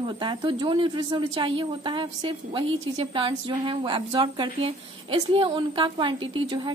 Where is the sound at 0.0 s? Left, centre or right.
Centre.